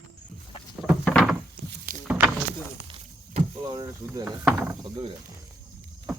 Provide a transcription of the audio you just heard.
শুদ্ধ না শব্দ।